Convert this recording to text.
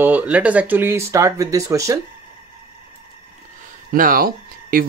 So let us actually start with this question. Now, if